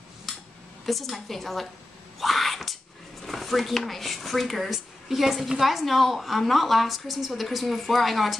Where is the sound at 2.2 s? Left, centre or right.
Centre.